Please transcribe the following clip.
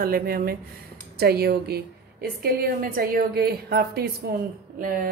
मसाले में हमें चाहिए होगी। इसके लिए हमें चाहिए होगी हाफ टी स्पून।